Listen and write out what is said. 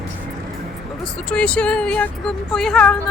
Po prostu czuję się, jakbym pojechała na